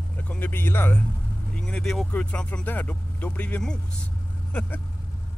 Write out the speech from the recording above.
Där kom det bilar. Ingen idé att åka ut framför dem där, då blir vi mos.